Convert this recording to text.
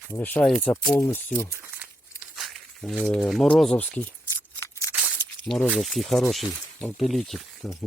Лишається повністю Морозовський. Морозовський хороший опилитель.